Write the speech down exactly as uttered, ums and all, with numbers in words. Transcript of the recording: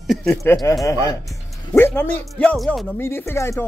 Wait, no me, yo, yo, no me the figure it out.